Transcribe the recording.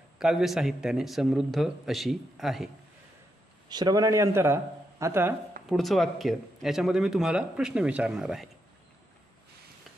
काव्यसाहित्याने समृद्ध अशी आहे. श्रवण आणि अंतरा, आता पुढचं वाक्य, याच्यामध्ये मी तुम्हाला प्रश्न विचारणार आहे.